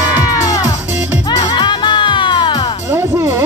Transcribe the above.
Ama. Rosi.